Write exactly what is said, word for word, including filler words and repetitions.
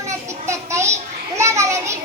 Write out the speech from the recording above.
திட்டத்தை உலகளவில்.